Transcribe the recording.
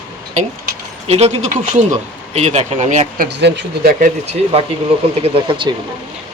এটাও কিন্তু খুব সুন্দর। এই যে দেখেন, আমি একটা ডিজাইন শুধু দেখাই দিচ্ছি, বাকিগুলো ওখান থেকে দেখাচ্ছি এগুলো।